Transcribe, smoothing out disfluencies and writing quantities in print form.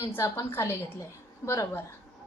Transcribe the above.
Inch आपण खाली घेतले, बरोबर.